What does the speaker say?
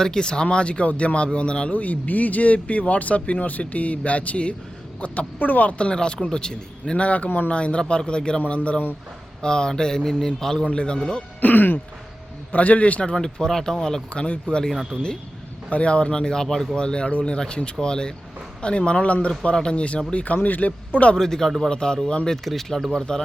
అందరికీ సామాజిక ఉద్యమాభివందనాలు. ఈ BJP WhatsApp university batch ఒక తప్పుడు వార్తల్ని రాసుకుంటూ వచ్చింది. నిన్నగాక మొన్న ఇందిరా పార్క్ దగ్గర మనందరం, అంటే I mean నేను పాల్గొనలేదు అందులో, ప్రజలు చేసినటువంటి పోరాటం వాళ్ళకు కనువిప్పు కలిగినట్టుంది. పర్యావరణాన్ని కాపాడుకోవాలి, అడవుల్ని రక్షించుకోవాలి అని మనోళ్ళందరూ పోరాటం చేసినప్పుడు ఈ కమ్యూనిస్టులు ఎప్పుడు అభివృద్ధికి అడ్డుపడతారు, అంబేద్కరిస్టులు అడ్డుపడతారు.